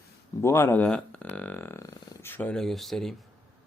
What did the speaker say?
Bu arada şöyle göstereyim.